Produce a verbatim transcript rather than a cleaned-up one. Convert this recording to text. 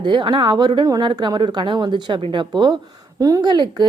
ஆனால் அவருடன் ஒன்றா இருக்கிற மாதிரி ஒரு கனவு வந்துச்சு அப்படின்றப்போ உங்களுக்கு.